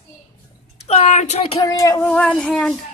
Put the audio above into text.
I'm trying to carry it with one hand.